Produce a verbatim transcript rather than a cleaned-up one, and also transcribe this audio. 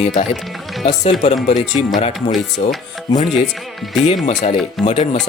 येत आहेत. अस्सल परंपरेची मराठमोळी चव म्हणजेच डी एम मसाले, मटन मसाले.